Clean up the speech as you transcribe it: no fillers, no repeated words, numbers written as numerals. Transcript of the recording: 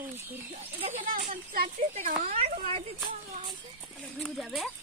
देखिए ना, चाटी से आँख मार दी तो रुक जाबे।